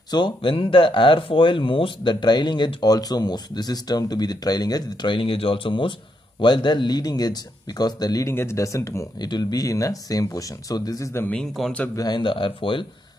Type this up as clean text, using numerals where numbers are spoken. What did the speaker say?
So when the airfoil moves, the trailing edge also moves. This is termed to be the trailing edge. The trailing edge also moves, while the leading edge, because the leading edge doesn't move, it will be in the same position. So this is the main concept behind the airfoil.